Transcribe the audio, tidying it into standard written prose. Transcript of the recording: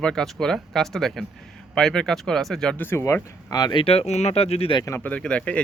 কাজ করা, কাজটা দেখেন, পাইপের কাজ করা আছে, জারদোসি ওয়ার্ক। আর এইটা ওড়নাটা যদি দেখেন, আপনাদেরকে দেখাই।